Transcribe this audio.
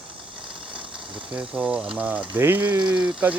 이렇게 해서 아마 내일까지.